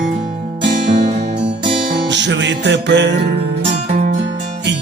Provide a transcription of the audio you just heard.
Живи тепер.